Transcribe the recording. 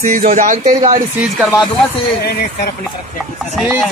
Seize हो जाएगी तेरी गाड़ी, सीज करवा दूंगा, सीज। नहीं सर, अपनी तरफ से। सीज।